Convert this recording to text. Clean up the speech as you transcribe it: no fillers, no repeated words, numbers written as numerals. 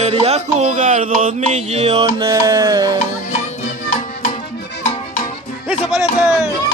Quería jugar 2 millones. ¡Dice pariente!